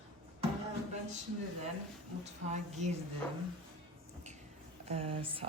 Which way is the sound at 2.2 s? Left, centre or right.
Centre.